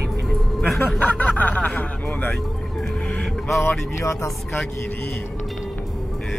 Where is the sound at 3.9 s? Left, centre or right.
Left.